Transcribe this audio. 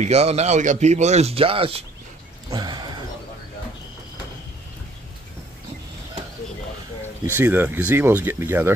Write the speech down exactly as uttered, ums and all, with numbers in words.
We go. Now we got people. There's Josh. You see the gazebo's getting together.